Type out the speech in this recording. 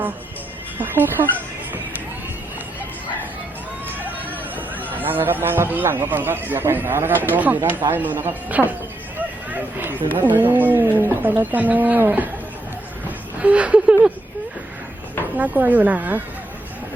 โอเคค่ะ นั่งนะครับนั่งครับทิ้งหลังมาก่อนครับอย่าแกว่งขานะครับโน้มอยู่ด้านซ้ายมือนะครับ ค่ะ ถึงครับ โอ้ไปแล้วจ้าแม่ น่ากลัวอยู่นะ